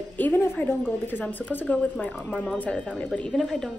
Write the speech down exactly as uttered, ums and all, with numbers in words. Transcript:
Even if I don't go, because I'm supposed to go with my my mom's side of the family, but even if I don't